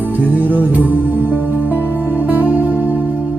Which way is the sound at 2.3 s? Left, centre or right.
Right.